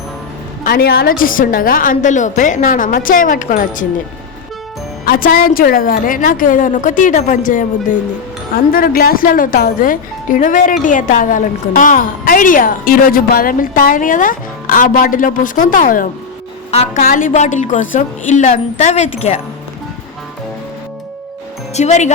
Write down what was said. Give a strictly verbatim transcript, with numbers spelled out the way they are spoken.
అని ఆలోచిస్తుండగా అంతలోపే నానమ్మ చాయ్ పట్టుకొని వచ్చింది. ఆ ఛాయని చూడగానే నాకు ఏదో ఒక తీట పని చేయబుద్దయింది. అందరూ గ్లాసులలో తాగితే నేను వెరైటీగా తాగాలనుకున్నా. ఐడియా! ఈరోజు బాదం మిల్క్ తాగాను కదా, ఆ బాటిల్లో పోసుకొని తాగుదాం. ఆ ఖాళీ బాటిల్ కోసం ఇల్లంతా వెతికా. చివరిగా.